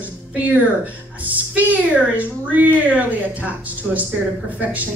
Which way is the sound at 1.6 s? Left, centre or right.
Centre.